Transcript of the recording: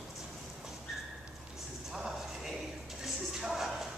This is tough, eh? This is tough.